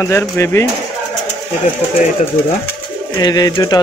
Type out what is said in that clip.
আমাদের বেবি, এটার সাথে এটা জোড়া, এই দুটো।